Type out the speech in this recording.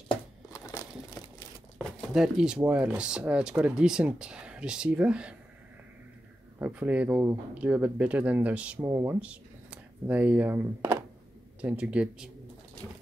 That is wireless. It's got a decent receiver. Hopefully it'll do a bit better than those small ones. They tend to get